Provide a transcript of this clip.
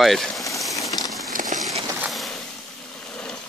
Right.